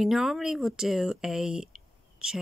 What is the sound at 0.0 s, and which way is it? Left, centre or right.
Speech, centre.